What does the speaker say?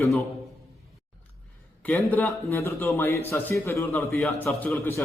കേന്ദ്ര നേതൃത്വവുമായി ശശി തരൂർ നടത്തിയ ചർച്ചകൾക്ക്.